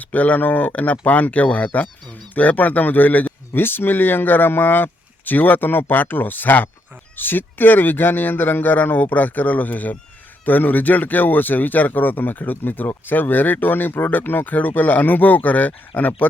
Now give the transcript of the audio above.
પહેલાંનો એના પાન કેવા હતા, તો એ પણ તમે જોઈ લેજો. 20 મિલી અંગારામાં જીવાતનો પાટલો સાફ. 70 વીઘાની અંદર અંગારાનો વપરાશ કરેલો છે સાહેબ, તો એનું રિઝલ્ટ કેવું હશે વિચાર કરો તમે ખેડૂત મિત્રો. સાહેબ, વેરિટોની પ્રોડક્ટનો ખેડૂત પહેલાં અનુભવ કરે અને.